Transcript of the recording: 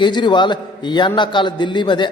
केजरीवाल यांना काल दिल्लीमध्ये.